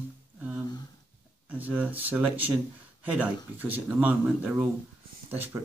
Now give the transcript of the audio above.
As a selection headache, because at the moment they're all desperate.